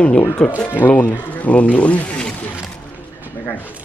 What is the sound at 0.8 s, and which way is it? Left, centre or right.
Speech, left.